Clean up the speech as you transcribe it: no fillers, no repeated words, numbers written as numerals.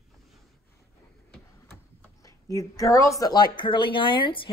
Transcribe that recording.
You girls that like curling irons,